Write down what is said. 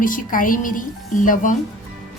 थोडीशी काळी मिरी, लवंग.